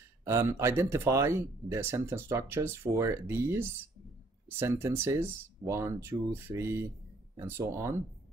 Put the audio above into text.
Identify the sentence structures for these sentences, 1, 2, 3, and so on.